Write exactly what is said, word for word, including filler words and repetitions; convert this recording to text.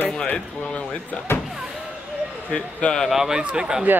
Una de estas, una como esta. Sí, o sea, la lava ahí seca. Ya.